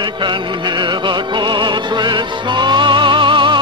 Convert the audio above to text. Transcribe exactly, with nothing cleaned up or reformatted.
Can hear the chords which